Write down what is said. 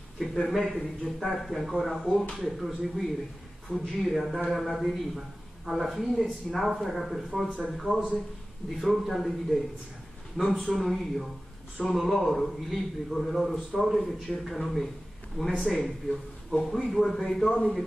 Che permette di gettarti ancora oltre e proseguire, fuggire, andare alla deriva. Alla fine si naufraga per forza di cose di fronte all'evidenza. Non sono io, sono loro, i libri con le loro storie che cercano me. Un esempio, ho qui due bei tomi che